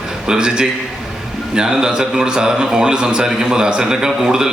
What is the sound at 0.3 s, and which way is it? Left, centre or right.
A man's voice, centre.